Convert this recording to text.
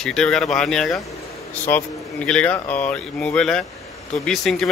छींटे वगैरह बाहर नहीं आएगा, सॉफ्ट निकलेगा और मूवेबल है। तो 20 इंच में।